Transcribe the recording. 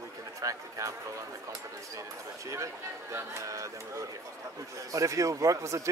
We can attract the capital and the competence needed to achieve it, then we'll do it here. But if you work with a